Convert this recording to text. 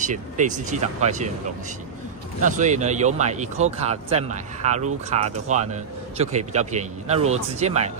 线，类似机场快线的东西。那所以呢，有买 ICOCA 再买哈鲁卡的话呢，就可以比较便宜。那如果直接买